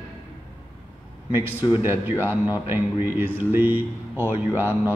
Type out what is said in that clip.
Make sure that you are not angry easily or you are not.